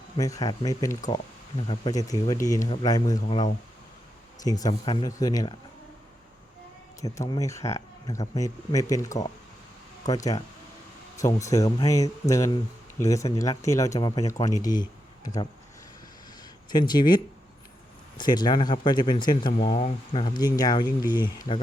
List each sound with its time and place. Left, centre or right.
0.2 s speech: centre
7.0 s speech: centre
14.6 s a sound: centre
16.7 s speech: centre
18.2 s speech: centre